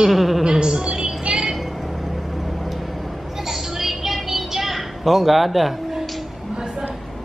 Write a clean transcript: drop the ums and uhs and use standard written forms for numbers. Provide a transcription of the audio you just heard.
Shuriken. Shuriken ninja. Oh, nggak ada.